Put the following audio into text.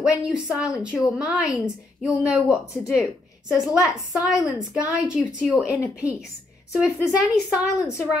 When you silence your mind, you'll know what to do. It says, let silence guide you to your inner peace. So if there's any silence around